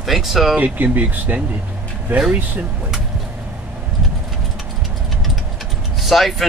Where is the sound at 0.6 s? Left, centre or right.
Right.